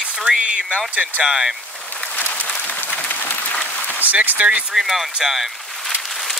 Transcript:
3 Mountain Time. 6:33 Mountain Time.